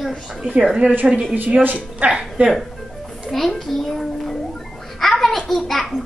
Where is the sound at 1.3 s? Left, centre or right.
Right.